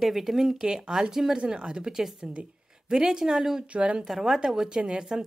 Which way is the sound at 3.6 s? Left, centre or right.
Right.